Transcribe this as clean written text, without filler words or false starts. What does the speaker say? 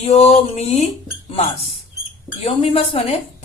ইয়োমিমাস। ইয়োমিমাস মানে।